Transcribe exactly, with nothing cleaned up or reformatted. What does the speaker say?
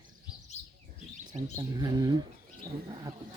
ฉันจังหันฉันอาบ